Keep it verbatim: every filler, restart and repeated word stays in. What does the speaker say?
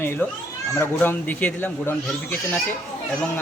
এলো, আমরা গোডাউন দেখিয়ে দিলাম, গোডাউন ভেরিফিকেশন আছে এবং।